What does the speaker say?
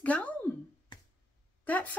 Gone. That